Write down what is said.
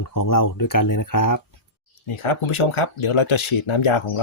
ของเราด้วยกันเลยนะครับ นี่ครับคุณผู้ชมครับเดี๋ยวเราจะฉีดน้ำยาของเรา